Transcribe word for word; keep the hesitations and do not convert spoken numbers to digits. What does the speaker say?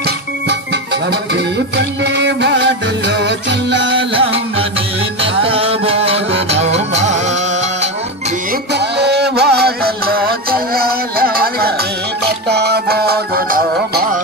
ఈ పల్లె వాడలో చల్లాలమ్మని నటబోదునమ్మా. ఈ పల్లె వాడలో చల్లాలమ్మని నటబోదునమ్మా.